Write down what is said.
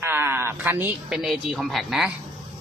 คันนี้เป็น AG Compact นะ